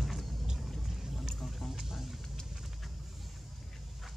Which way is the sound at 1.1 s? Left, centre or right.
Centre.